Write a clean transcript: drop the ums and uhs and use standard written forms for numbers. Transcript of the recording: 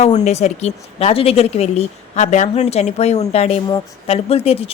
ఉండేసరికి రాజు దగ్గరికి వెళ్ళి ఆ బ్రాహ్మణుడు చనిపోయి ఉంటాడేమో, తలుపులు తెరిచి.